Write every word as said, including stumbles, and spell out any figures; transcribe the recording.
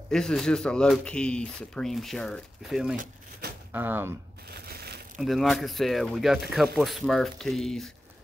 This is just a low-key Supreme shirt. You feel me? Um, and then, like I said, we got the couple of Smurf tees.